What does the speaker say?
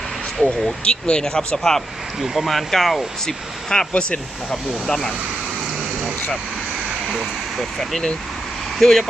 โอ้โห กิ๊กเลยนะครับ สภาพอยู่ประมาณ 95%นะครับดูด้านหลัง นะครับ ดูเปิดแฟลชนิดนึง ที่ว่าจะ